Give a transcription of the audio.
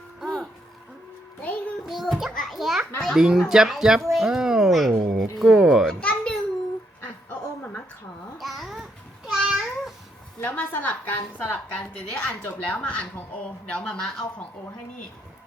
ดิงจับจับอ้าว good. อ่ะโอโอมามาขอ แล้วมาสลับกันสลับกันจะได้อ่านจบแล้วมาอ่านของโอ เดี๋ยวมามาเอาของโอให้นี่